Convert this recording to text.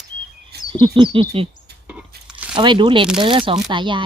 เอาไว้ดูเล่นเด้อสองตายาย